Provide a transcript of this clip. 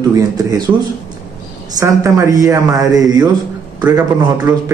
Tu vientre Jesús. Santa María, Madre de Dios, ruega por nosotros los